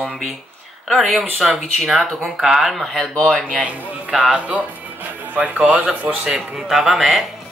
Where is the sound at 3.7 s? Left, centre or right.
Right.